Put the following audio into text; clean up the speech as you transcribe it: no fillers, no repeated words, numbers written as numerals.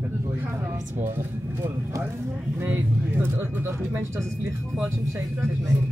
Nichts mehr. Nein, oder du meinst, dass es vielleicht falsch im Stein hast? Nein.